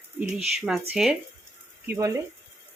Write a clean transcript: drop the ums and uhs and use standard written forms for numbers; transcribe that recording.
ইলিশ মাছের কি বলে?